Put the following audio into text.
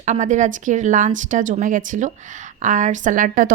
আমাদের আজকের লাঞ্চটা জমে গেছিলো। আর স্যালাডটা।